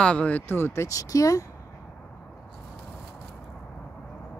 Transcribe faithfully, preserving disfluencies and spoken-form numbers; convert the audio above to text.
Плавают уточки.